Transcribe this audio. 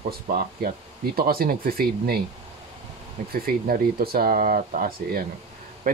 Tapos paakyat. Dito kasi nagfe-fade na eh. Nagfe-fade na rito sa taas eh. Ayan.